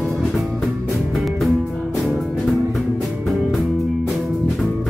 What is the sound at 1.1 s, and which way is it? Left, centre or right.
Music, centre.